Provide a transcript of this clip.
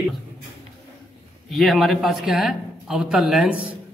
ये हमारे पास क्या है, अवतल लेंस।